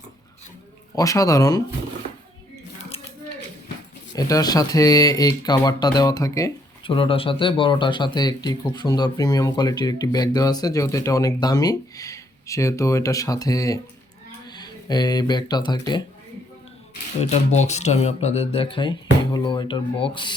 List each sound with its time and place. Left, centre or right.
0.9 s speech: centre
4.1 s speech: centre
17.5 s speech: left